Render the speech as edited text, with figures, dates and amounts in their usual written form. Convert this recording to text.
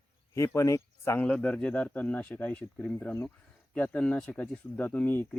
हे पण एक चांगलं दर्जेदार तणनाशक आहे शेतकरी मित्रांनो. त्या तणनाशकाची सुद्धा तुम्ही एकरी.